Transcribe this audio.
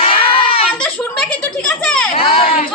মন দিয়ে শুনবে কিন্তু, ঠিক আছে?